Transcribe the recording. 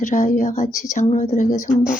이와 같이 장로들에게.